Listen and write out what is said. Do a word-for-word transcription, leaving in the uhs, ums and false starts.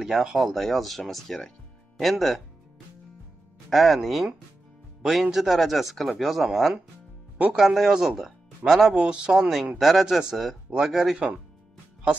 Bilgan holda yozishimiz kerak. Endi a ning b darajasi qilib yozaman. Bu qanday yozildi? Mana bu sonning darajasi logaritm.